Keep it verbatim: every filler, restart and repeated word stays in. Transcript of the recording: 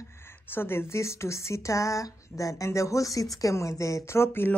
So there's this two-seater that, and the whole seats came with the throw pillow.